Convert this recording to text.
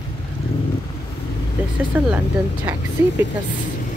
This is a London taxi because